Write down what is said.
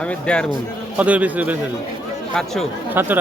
আমি 1.5 মণ। কত করে বেচেছেন? 700। 700।